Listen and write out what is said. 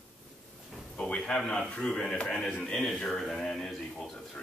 But we have not proven if n is an integer, then n is equal to 3.